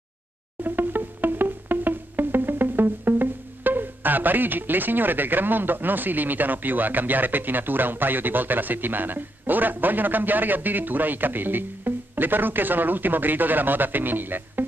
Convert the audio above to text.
A Parigi le signore del gran mondo non si limitano più a cambiare pettinatura un paio di volte la settimana. Ora vogliono cambiare addirittura i capelli. Le parrucche sono l'ultimo grido della moda femminile.